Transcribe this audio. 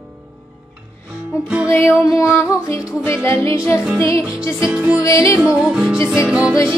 On pourrait au moins en rire, trouver de la légèreté. J'essaie de trouver les mots, j'essaie de m'enregistrer.